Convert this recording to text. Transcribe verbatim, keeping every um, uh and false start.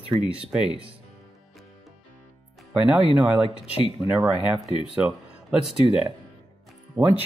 three D space. By now you know I like to cheat whenever I have to, so let's do that. Once